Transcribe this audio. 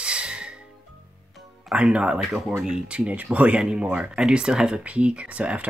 I'm not like a horny teenage boy anymore. I do still have a peak, so after